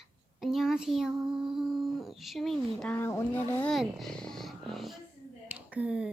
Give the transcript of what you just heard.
안녕하세요. 슈미입니다. 오늘은